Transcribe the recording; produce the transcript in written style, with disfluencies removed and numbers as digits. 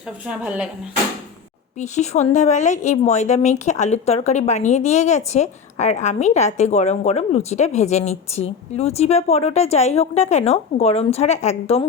সবসময় ভালো লাগে না। পিসি সন্ধ্যাবেলায় এই ময়দা মেখে আলুর তরকারি বানিয়ে দিয়ে গেছে, আর আমি রাতে গরম গরম লুচিটা ভেজে নিচ্ছি। লুচি বা পরোটা যাই হোক না কেন, গরম ছাড়া একদম।